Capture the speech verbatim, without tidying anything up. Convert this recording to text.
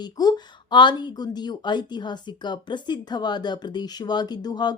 ಆನೆಗುಂದಿಯು ಐತಿಹಾಸಿಕ ಪ್ರಸಿದ್ಧವಾದ ಪ್ರದೇಶವಾಗಿದ್ದು ಹಾಗೂ.